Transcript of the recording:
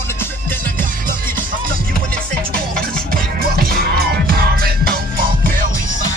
On the trip, then I got lucky. I stuck you in and sent you off 'cause you ain't lucky.